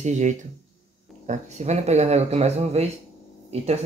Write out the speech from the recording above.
Jeito. Tá? Você vai pegar a régua aqui mais uma vez e traça.